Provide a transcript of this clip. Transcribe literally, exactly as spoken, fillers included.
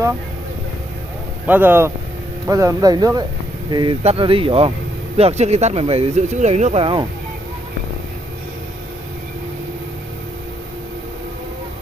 Bao giờ bao giờ nó đầy nước ấy thì tắt ra đi, hiểu không? Tức là trước khi tắt mày phải dự trữ đầy nước vào.